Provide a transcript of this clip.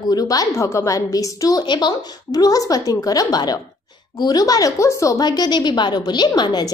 ଗୁରୁବାର ଭଗବାନ ବିଷ୍ଣୁ ଏବଂ ବୃହସ୍ପତିଙ୍କର ବାର। ଗୁରୁବାରକୁ ସୌଭାଗ୍ୟ ଦେବୀ ବାର ବୋଲି ମାନାଯାଏ।